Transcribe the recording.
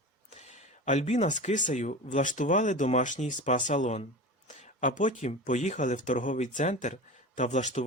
Альбіна з Кисею влаштували домашній спа-салон, а потім поїхали в торговий центр та влаштували.